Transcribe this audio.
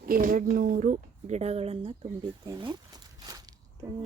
200 ಗಿಡಗಳನ್ನು ತುಂಬಿದ್ದೇನೆ.